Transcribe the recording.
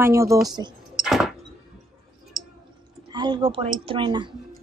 Tamaño 12. Algo por ahí truena.